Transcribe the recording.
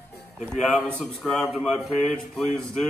If you haven't subscribed to my page, please do.